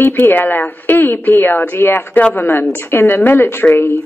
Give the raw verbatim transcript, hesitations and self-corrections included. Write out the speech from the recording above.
P L F, E P R D F government, in the military.